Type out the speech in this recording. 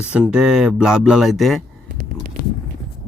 చేస్తుంటే బ్లాబ్లాలు అయితే.